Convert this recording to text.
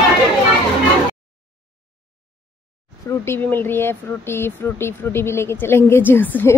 Frooti भी मिल रही है, Frooti Frooti Frooti भी लेके चलेंगे, जूस।